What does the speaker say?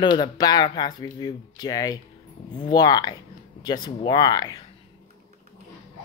The Battle Pass review, Jay. Why? Just why?